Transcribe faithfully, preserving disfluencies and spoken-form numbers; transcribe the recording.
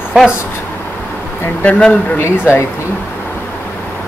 First internal release आई थी।